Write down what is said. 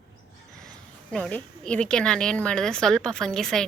ನೋಡಿ, ಇದಕ್ಕೆ ನಾನೇನು ಮಾಡಿದೆ, ಸ್ವಲ್ಪ ಫಂಗಿಸೈಡ್.